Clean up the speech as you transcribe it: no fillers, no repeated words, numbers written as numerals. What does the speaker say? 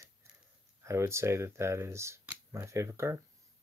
I would say that that is my favorite card.